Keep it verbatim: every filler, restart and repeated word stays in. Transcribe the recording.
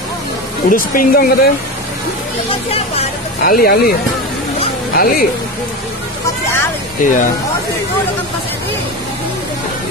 Udah sepinggang katanya. Ali, Ali. Ali. Iya. Oh, situ dekat Mas Edi.